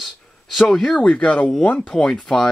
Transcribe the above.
So here we've got a 1.5